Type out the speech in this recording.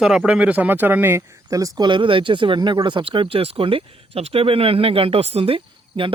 అప్పుడే మీరు సమాచారాన్ని తెలుసుకోలేరు. దయచేసి వెంటనే కూడా సబ్స్క్రైబ్ చేసుకోండి. సబ్స్క్రైబ్ అయిన వెంటనే గంట వస్తుంది. గంట.